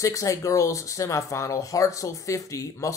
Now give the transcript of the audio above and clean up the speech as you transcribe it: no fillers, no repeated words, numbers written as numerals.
6A girls semifinal, Hartselle 50,